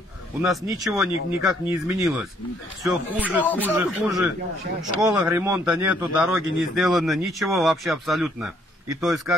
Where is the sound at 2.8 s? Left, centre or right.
Centre.